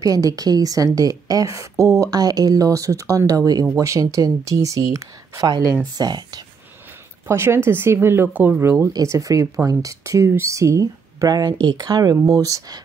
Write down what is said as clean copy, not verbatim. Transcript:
In the case and the FOIA lawsuit underway in Washington, D.C., filing said. Pursuant to Civil Local Rule 83.2c, Brian A. Carey moves.